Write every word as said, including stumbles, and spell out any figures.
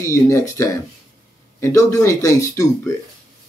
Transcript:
See you next time. And don't do anything stupid.